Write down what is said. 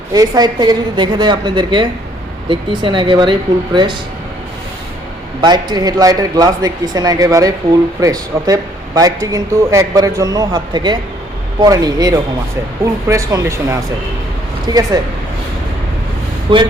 এই সাইড থেকে যদি দেখে দেয় আপনাদেরকে, দেখতেছেন একেবারেই ফুল ফ্রেশ। বাইকটির হেডলাইটের গ্লাস দেখতেছেন একেবারে ফুল ফ্রেশ, অতএব বাইকটি কিন্তু একবারের জন্য হাত থেকে পড়েনি, এইরকম আছে, ফুল ফ্রেশ কন্ডিশনে আছে, ঠিক আছে। ফুয়েল।